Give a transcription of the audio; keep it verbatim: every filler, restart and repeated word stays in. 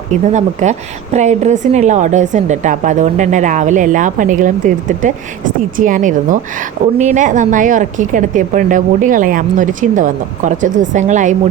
ഇന്ന് നമുക്ക് fried റൈസിനുള്ള orders ഉണ്ട് കേട്ടോ. അപ്പോൾ അതുകൊണ്ട് തന്നെ രാവിലെ എല്ലാ പണികളും തീർത്തിട്ട് സ്റ്റിച്ച് ചെയ്യാനിരുന്നു. ഉണ്ണീനെ നന്നായി ഉറക്കി കിടത്തിയപ്പോഴുണ്ട് മുടി കളയാമെന്നൊരു ചിന്ത വന്നു. കുറച്ച് ദിവസങ്ങളായി മുടി.